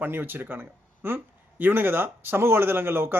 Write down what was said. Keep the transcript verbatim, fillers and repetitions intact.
பண்ணி வச்சிருக்கானுங்க. ம் இவனுங்க தான் சமூக வலைதளங்களில் உட்காந்து.